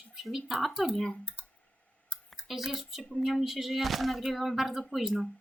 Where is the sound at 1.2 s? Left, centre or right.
Right.